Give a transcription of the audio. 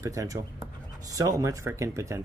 Potential. So much freaking potential.